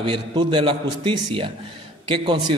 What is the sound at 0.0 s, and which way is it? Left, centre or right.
A man's voice, centre.